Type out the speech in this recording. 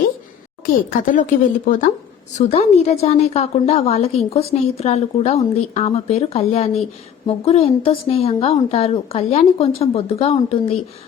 Okay, కథలోకి వెళ్ళిపోదాం. సుధా నీరజానే కాకుండా వాళ్ళకి ఇంకో స్నేహితురాలు కూడా ఉంది. ఆమె పేరు కళ్యాణి. ముగ్గురు ఎంతో స్నేహంగా ఉంటారు. కళ్యాణి కొంచెం బొద్దుగా ఉంటుంది.